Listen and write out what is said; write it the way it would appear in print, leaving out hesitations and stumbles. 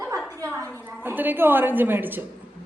10 രൂപ വാങ്ങിയതാണ്. 10 രൂപയ്ക്ക് ഓറഞ്ച് മേടിച്ചു.